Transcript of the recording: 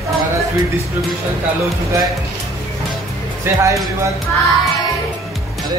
हमारा sweet distribution चालू हो चुका है। Say hi everyone. अरे.